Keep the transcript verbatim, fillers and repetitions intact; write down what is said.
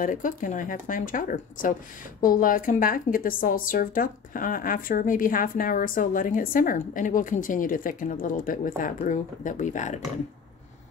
Let it cook, and I have clam chowder. So we'll uh, come back and get this all served up uh, after maybe half an hour or so letting it simmer, and it will continue to thicken a little bit with that brew that we've added in.